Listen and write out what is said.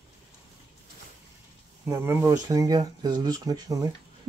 Now remember I was telling you there's a loose connection on there.